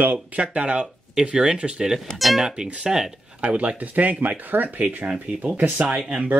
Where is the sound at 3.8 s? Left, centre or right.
Right.